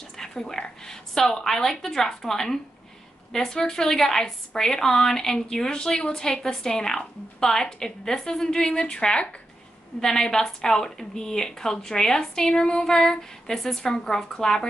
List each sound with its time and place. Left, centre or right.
0.2 s a woman's voice: centre
9.9 s a woman's voice: centre